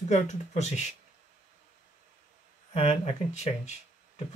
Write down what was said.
To go to the position, and I can change the